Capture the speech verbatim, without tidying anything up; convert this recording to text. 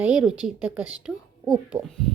ರುಚಿಗೆ ತಕ್ಕಷ್ಟು ಉಪ್ಪು.